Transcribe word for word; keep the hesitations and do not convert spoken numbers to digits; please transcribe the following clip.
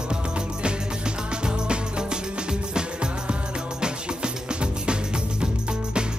Long dear, I know the truth and I know what you're thinking.